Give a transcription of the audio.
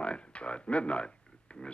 About midnight.